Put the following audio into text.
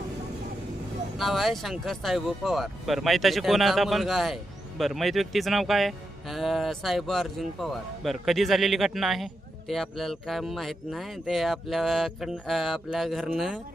नाव आहे शंकर साहेबू पवार. बरं, मैताचे कोण आहात आपण? मुलगा आहे. बरं, मैत व्यक्तीचं नाव काय आहे? साहेब अर्जुन पवार. बरं, कधी झालेली घटना आहे? ते आपल्याला काय माहित नाही. ते आपल्याकडं आपल्या घरनं.